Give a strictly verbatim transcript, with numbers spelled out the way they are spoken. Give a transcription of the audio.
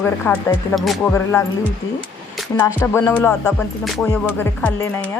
वगैरे खात आहे, तिला भूक वगैरे लागली होती. मी नाश्ता बनवला होता, पण तिनं पोहे वगैरे खाल्ले नाही.